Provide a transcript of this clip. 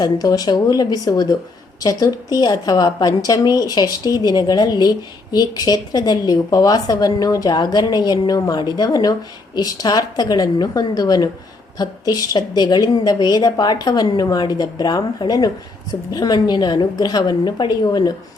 ಸಂತೋಷವೂ ಲಭಿಸುವುದು. ಚತುರ್ಥಿ ಅಥವಾ ಪಂಚಮಿ, ಷಷ್ಠಿ ದಿನಗಳಲ್ಲಿ ಈ ಕ್ಷೇತ್ರದಲ್ಲಿ ಉಪವಾಸವನ್ನು ಜಾಗರಣೆಯನ್ನು ಮಾಡಿದವನು ಇಷ್ಟಾರ್ಥಗಳನ್ನು ಹೊಂದುವನು. ಭಕ್ತಿ ಶ್ರದ್ಧೆಗಳಿಂದ ವೇದ ಪಾಠವನ್ನು ಮಾಡಿದ ಬ್ರಾಹ್ಮಣನು ಸುಬ್ರಹ್ಮಣ್ಯನ ಅನುಗ್ರಹವನ್ನು ಪಡೆಯುವನು.